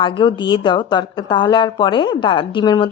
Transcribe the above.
আগেও দিয়ে দাও, তাহলে আর পরে ডিমের মধ্যে।